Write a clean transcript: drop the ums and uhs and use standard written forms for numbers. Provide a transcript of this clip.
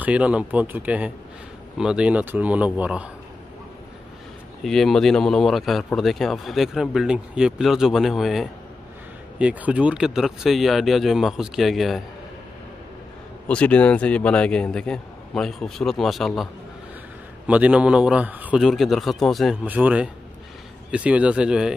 अखीरन हम पहुंच चुके हैं मदीनतुल मुनव्वरा। ये मदीना मुनव्वरा का एयरपोर्ट देखें आप, देख रहे हैं बिल्डिंग, ये पिलर जो बने हुए हैं ये खजूर के दरख्त से ये आइडिया जो है माखूज़ किया गया है, उसी डिज़ाइन से ये बनाए गए हैं। देखें बड़ा ही खूबसूरत माशाअल्लाह। मदीना मुनव्वरा खजूर के दरख्तों से मशहूर है, इसी वजह से जो है।